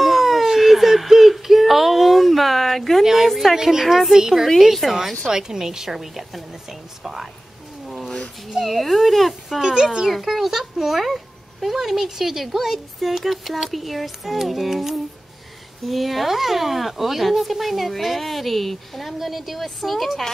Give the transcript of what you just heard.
He's a big girl. Oh my goodness, I can hardly believe it. On so I can make sure we get them in the same spot. Oh, it's beautiful. Because this ear curls up more. We want to make sure they're good. It's like a floppy ear. Yeah. Okay. Oh, you look at my necklace. Pretty. And I'm going to do a sneak attack.